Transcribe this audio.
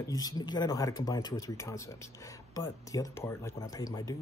You gotta know how to combine two or three concepts. But the other part, like when I paid my dues,